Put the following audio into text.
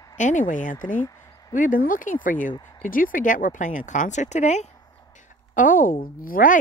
Anyway, Anthony, we've been looking for you. Did you forget we're playing a concert today? Oh, right.